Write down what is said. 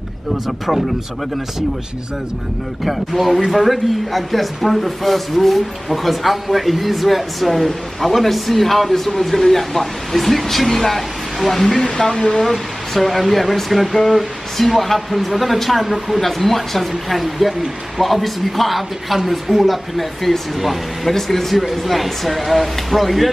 It was a problem, so we're gonna see what she says, man. No cap. Well, we've already, I guess, broke the first rule because I'm wet, he's wet, so I want to see how this woman's gonna react. But it's literally like a minute down the road. So yeah, we're just gonna go see what happens. We're gonna try and record as much as we can, you get me? But obviously we can't have the cameras all up in their faces, but we're just gonna see what it's like. So, bro, you ready?